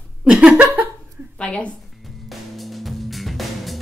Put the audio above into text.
Bye, guys.